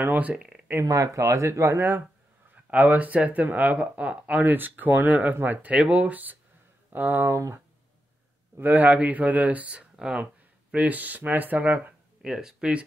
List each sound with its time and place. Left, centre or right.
0.0 s speech: right
0.8 s speech: right
1.8 s speech: right
8.5 s speech: right; by 10.2 s centre
10.7 s speech: right
12.2 s speech: centre